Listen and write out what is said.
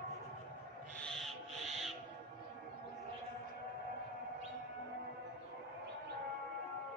(no speech)